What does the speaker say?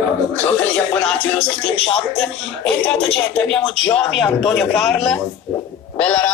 Sono gli abbonati, ve l'ho scritto in chat. È entrata gente, abbiamo Giovi, Antonio Carl, bella.